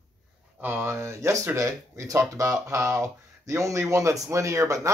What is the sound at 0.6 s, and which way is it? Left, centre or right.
Speech, right.